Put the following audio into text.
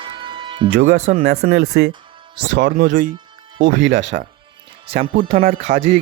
যোগাসন ন্যাশনালসে স্বর্ণজয়ী অভিলাষা। শ্যামপুর থানার খাজরি।